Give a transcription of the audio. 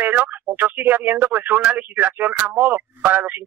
Entonces sigue habiendo pues una legislación a modo para los